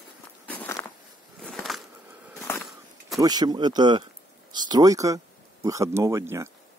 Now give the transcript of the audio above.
В общем, это стройка выходного дня.